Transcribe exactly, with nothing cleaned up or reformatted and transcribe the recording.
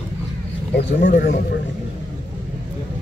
और जमेड़ो रहना पड़ेगा।